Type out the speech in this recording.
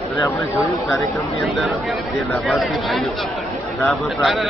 અને આપણે જોયું કાર્યક્રમની અંદર જે લાભાર્થી ભાઈઓ લાભ પ્રાપ્ત.